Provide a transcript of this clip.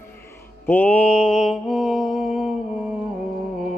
Помилуй.